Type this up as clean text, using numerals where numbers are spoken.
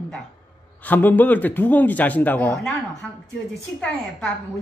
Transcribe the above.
한 번 먹을 때 두 공기 자신다고? 나는 식당에 밥.